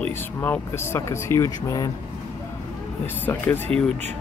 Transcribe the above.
Holy smoke, this sucker's huge, man. This sucker's huge.